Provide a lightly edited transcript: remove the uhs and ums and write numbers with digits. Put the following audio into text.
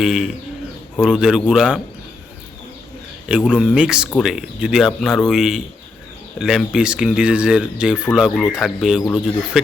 হলুদের গুঁড়া, এগুলো মিক্স করে যদি আপনার ওই ল্যাম্পি স্কিন ডিজিজের যে ফুলাগুলো থাকবে এগুলো যদি ফেটে।